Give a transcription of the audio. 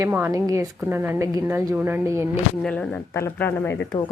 Morning వేసుకున్నానండి. గిన్నెలు చూడండి ఎన్ని గిన్నెలు, నా తల ప్రాణం అయితే తోక.